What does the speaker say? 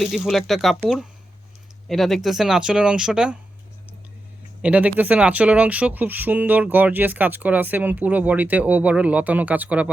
কোয়ালিটিফুল একটা কাপড়। এটা দেখতেছেন আঁচলের অংশটা, এটা দেখতেছেন আঁচলের অংশ, খুব সুন্দর গর্জিয়াস কাজ করা আছে এবং পুরো বডিতে ওভারঅল লতানো কাজ করা।